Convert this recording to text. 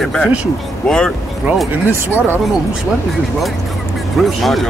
Official. Word. Bro, in this sweater, I don't know whose sweater is this, bro. Real shit.